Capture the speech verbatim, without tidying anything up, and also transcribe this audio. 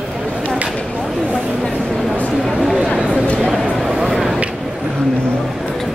यहाँ नहीं।